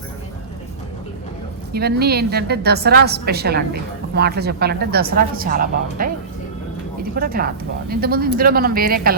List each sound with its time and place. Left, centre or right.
1.7 s a woman's voice: right
7.2 s a woman's voice: right